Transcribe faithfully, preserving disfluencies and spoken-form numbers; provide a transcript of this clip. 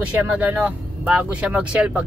Siya mag ano, bago siya mag-sell pag.